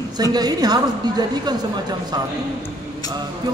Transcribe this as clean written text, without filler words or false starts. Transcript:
Sehingga ini harus dijadikan semacam satu.